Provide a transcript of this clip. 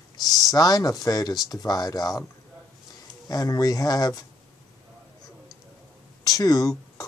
Sine of thetas divide out, and we have 2